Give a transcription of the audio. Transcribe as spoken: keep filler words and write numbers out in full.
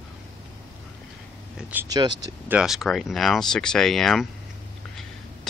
It's just dusk right now, six A M.